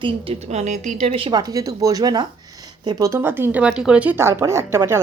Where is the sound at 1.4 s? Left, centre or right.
Right.